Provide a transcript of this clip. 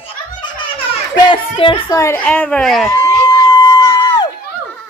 Best stair slide ever.